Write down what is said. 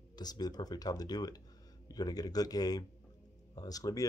This will be the perfect time to do it. You're going to get a good game. It's going to be